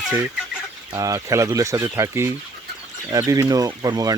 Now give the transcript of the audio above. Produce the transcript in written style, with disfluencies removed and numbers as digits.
আছে, খেলাধুলার সাথে থাকি, বিভিন্ন কর্মকাণ্ড।